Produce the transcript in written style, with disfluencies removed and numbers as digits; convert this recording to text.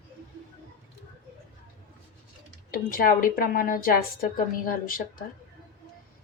तुमच्या आवडीप्रमाणे जास्त कमी घालू शकता.